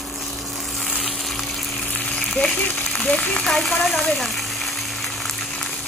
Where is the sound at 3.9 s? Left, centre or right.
Centre.